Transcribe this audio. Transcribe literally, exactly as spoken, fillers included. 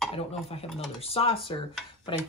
I don't know if I have another saucer, but I